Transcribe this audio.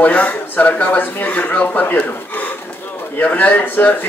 Боя, 48 одержал победу. Является.